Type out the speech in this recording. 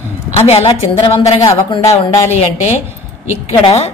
అవి అలా చిందరవందరగా అవ్వకుండా ఉండాలి అంటే ఇక్కడ.